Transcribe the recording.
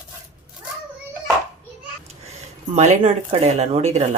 ಮಲೆನಾಡು ಕಡೆ ಎಲ್ಲ ನೋಡಿದ್ರಲ್ಲ.